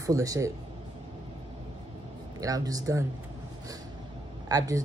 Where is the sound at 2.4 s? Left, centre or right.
Centre.